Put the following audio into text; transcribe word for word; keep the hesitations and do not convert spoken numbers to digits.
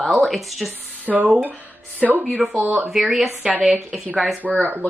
It's just so, so beautiful, very aesthetic. If you guys were looking